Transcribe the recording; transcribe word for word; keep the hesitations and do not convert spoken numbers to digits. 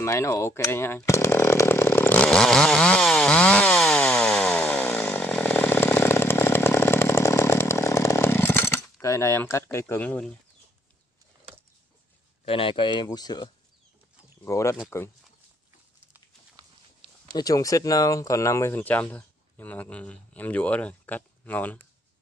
Máy nổ ok nha anh. Cây này em cắt cây cứng luôn nha. Cây này cây vú sữa, gỗ rất là cứng. Nói chung xích nó còn năm mươi phần trăm thôi, nhưng mà em dũa rồi, cắt ngon.